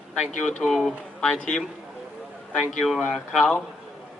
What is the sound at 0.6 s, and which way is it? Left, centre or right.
Speech, centre.